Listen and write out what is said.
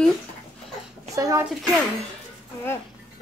Say hi to the camera.